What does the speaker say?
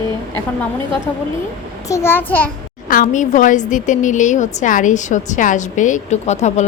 এখন মামুনি কথা বলি। ঠিক আছে। আমি ভয়েস দিতে নিলেই হচ্ছে আরিশ হচ্ছে আসবে একটু কথা বলার।